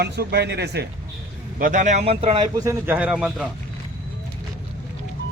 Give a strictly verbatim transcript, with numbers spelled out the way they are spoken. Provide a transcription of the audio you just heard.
મનસુખભાઈની રહેશે. બધાને આમંત્રણ આપ્યું છે ને, જાહેર આમંત્રણ.